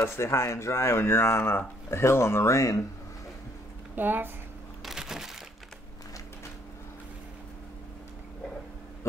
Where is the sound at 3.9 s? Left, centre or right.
Right.